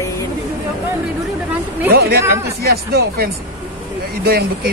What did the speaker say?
Duri-duri udah ngantuk nih. Do, lihat antusias do fans Ido yang beki.